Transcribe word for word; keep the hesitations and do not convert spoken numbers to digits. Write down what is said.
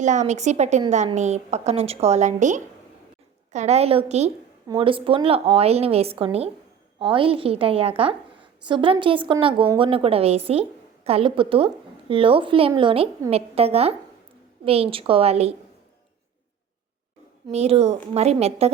ఇలా మిక్సీ పట్టిన దాన్ని పక్కనుంచుకోవాలండి. కడాయిలోకి మూడు స్పూన్ల ఆయిల్ని వేసుకొని ఆయిల్ హీట్ అయ్యాక శుభ్రం చేసుకున్న గోంగూరను కూడా వేసి కలుపుతూ లో ఫ్లేమ్లోనే మెత్తగా వేయించుకోవాలి. మీరు మరి మెత్తగా.